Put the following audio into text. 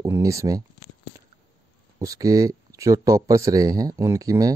19 में उसके जो टॉपर्स रहे हैं उनकी मैं।